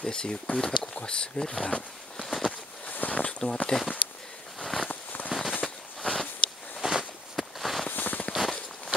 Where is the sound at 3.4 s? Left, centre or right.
Left.